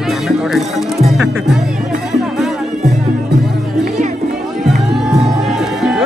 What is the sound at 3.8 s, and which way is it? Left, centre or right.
Music, right.